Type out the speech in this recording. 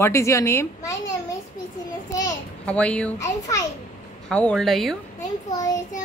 What is your name? My name is Priscilla Sen. How are you? I'm fine. How old are you? I'm 4 years.